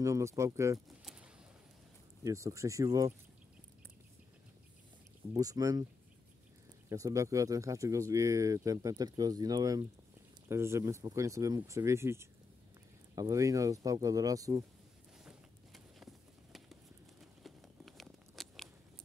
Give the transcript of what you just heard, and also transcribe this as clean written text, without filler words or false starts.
Rozpałkę. Jest to krzesiwo Bushman. Ja sobie akurat ten haczyk, tę pętelkę rozwinąłem, także żebym spokojnie sobie mógł przewiesić. Awaryjna rozpałka do lasu.